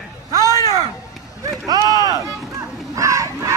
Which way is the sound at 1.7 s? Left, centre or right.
Right.